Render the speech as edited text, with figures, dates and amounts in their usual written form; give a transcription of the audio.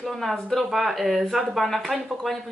Zdrowa, zadbana, fajne pakowanie.